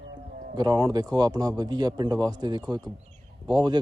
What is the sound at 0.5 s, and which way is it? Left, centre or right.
A man's voice, centre.